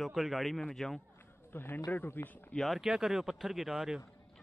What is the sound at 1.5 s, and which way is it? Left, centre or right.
Speech, left.